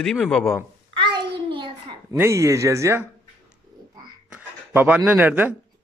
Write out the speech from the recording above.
Değil mi babam? Ay yemiyorsun. Ne yiyeceğiz ya? Babaanne nerede?